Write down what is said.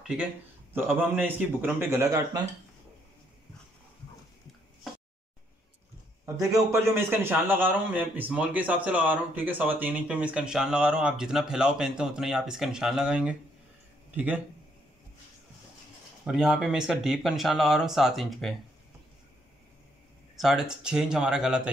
ठीक है। तो अब हमने इसकी बुकरम पे गला काटना है। अब देखिए ऊपर जो मैं इसका निशान लगा रहा हूँ, मैं स्मॉल के हिसाब से लगा रहा हूँ, ठीक है। 3.25 इंच पे मैं इसका निशान लगा रहा हूँ। आप जितना फैलाव पहनते हैं उतना ही आप इसका निशान लगाएंगे, ठीक है। और यहाँ पे मैं इसका डीप का निशान लगा रहा हूँ 7 इंच पे, 6.5 इंच हमारा गला तैयार।